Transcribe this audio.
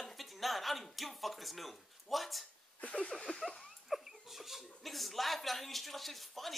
11:59. I don't even give a fuck if it's noon. What? Niggas is laughing out here in the street like shit's funny.